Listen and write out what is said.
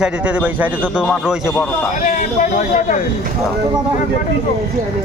সাইডে দেবো, এই সাইডে তো তোমার রয়েছে বড়টা।